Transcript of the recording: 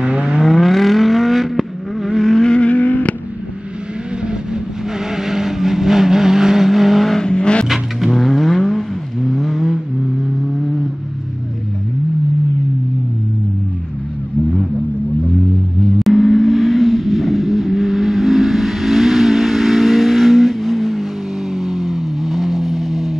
(no speech)